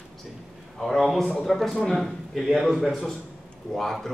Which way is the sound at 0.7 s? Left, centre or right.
Centre.